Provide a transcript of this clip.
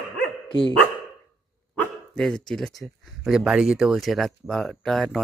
কি? চিল্লাচ্ছে, ওই যে বাড়ি যেতে বলছে, রাত 12টা।